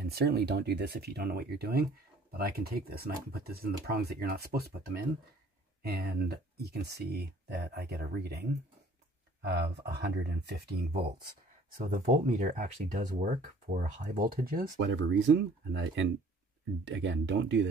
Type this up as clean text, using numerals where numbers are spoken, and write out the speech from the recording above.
And certainly don't do this if you don't know what you're doing, but I can take this and I can put this in the prongs that you're not supposed to put them in. And you can see that I get a reading of 115 volts. So the voltmeter actually does work for high voltages, whatever reason. And again, don't do this.